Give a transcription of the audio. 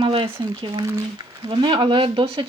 Малесенькі вони, але досить.